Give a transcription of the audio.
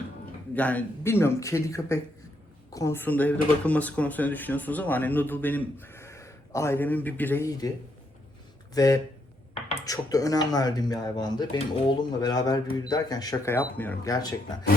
Yani bilmiyorum, kedi köpek konusunda, evde bakılması konusunda ne düşünüyorsunuz ama hani Noodle benim ailemin bir bireyiydi. Ve çok da önem verdiğim bir hayvandı. Benim oğlumla beraber büyüdü derken şaka yapmıyorum gerçekten.